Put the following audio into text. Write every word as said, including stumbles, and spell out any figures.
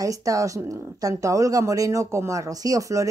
A estas, tanto a Olga Moreno como a Rocío Flores.